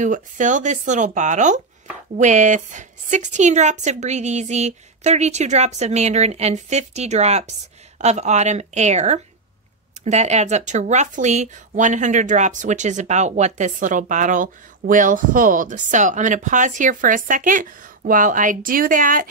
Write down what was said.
Fill this little bottle with 16 drops of BreatheEz, 32 drops of Mandarin, and 50 drops of Autumn Air. That adds up to roughly 100 drops, which is about what this little bottle will hold. So I'm going to pause here for a second while I do that.